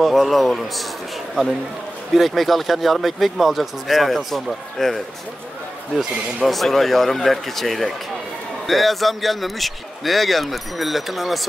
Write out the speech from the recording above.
Vallahi olumsuzdur. Hani bir ekmek alırken yarım ekmek mi alacaksınız bu saatten sonra? Evet. Diyorsunuz. Bundan sonra yarım belki çeyrek. Neye zam gelmemiş ki? Neye gelmedi? Milletin anası.